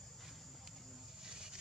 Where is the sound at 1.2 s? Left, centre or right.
Centre.